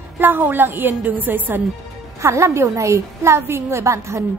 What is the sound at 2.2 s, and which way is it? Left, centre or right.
A woman's voice, right.